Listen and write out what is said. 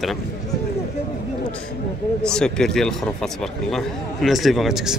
درهم. السوبر ديال الخروفات تبارك الله. الناس اللي باغا تكسب.